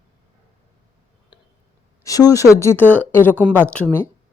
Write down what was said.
সুসজ্জিত এরকম বাথরুমে।